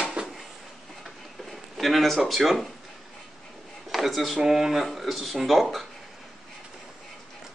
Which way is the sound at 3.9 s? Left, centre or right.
Centre.